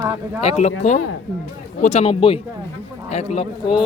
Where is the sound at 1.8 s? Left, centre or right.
Left.